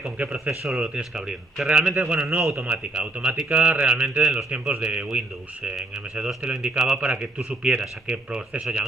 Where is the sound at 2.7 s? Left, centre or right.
Right.